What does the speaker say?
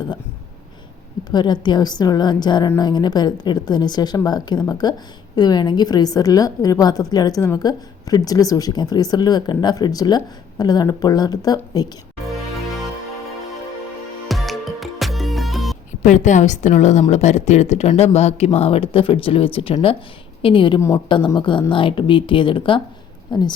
ഇപ്പോൾ ഒരു അത്യാവശ്യത്തിനുള്ള 5-6 എണ്ണം ഇങ്ങനെ എടുത്തതിന് ശേഷം ബാക്കി നമുക്ക് ഇത് വേണമെങ്കിൽ ഫ്രീസറിൽ ഒരു പാത്രത്തിലടച്ച് നമുക്ക് ഫ്രിഡ്ജിൽ സൂക്ഷിക്കാം. ഫ്രീസറിൽ വെക്കണ്ട, ഫ്രിഡ്ജിൽ നല്ല തണുപ്പുള്ളിടത്ത് വയ്ക്കാം. ഇപ്പോഴത്തെ ആവശ്യത്തിനുള്ളത് നമ്മൾ പരത്തിയെടുത്തിട്ടുണ്ട്. ബാക്കി മാവെടുത്ത് ഫ്രിഡ്ജിൽ വെച്ചിട്ടുണ്ട്. ഇനി ഒരു മുട്ട നമുക്ക് നന്നായിട്ട് ബീറ്റ് ചെയ്തെടുക്കാം. അതിന്.